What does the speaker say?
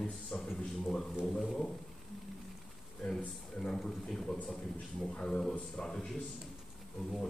Something which is more like low level, and I'm going to think about something which is more high level strategies. Although